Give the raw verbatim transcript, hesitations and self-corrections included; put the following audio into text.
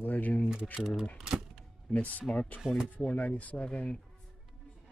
Legends, which are Miss Mark twenty-four ninety-seven.